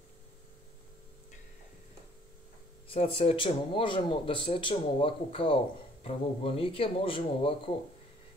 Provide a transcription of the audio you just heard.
Sad sečemo. Možemo da sečemo ovako kao pravougaonike, možemo ovako.